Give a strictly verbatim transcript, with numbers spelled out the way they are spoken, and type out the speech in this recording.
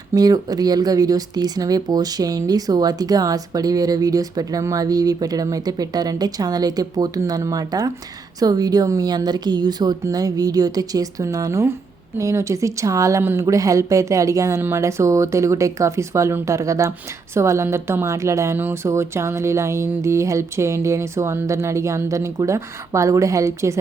మీరు రియల్గా videos తీసినవే post చేయండి. సో అతిగా ఆశపడి వేరే వీడియోస్ పెట్టడం, అవి ఇవి పెట్టడం అయితే పెట్టారంటే ఛానల్ అయితే పోతుందన్నమాట. సో వీడియో మీ అందరికీ యూస్ అవుతుందని వీడియో అయితే చేస్తున్నాను. నేను వచ్చేసి చాలా మందిని కూడా హెల్ప్ అయితే అడిగాను అనమాట. So Telugu tech office వాళ్ళు ఉంటారు కదా, సో వాళ్ళందరితో మాట్లాడాను. సో ఛానల్ ఇలా అయింది, హెల్ప్ చేయండి అని. సో అందరిని అడిగి అందరినీ కూడా వాళ్ళు కూడా హెల్ప్ చేశారు.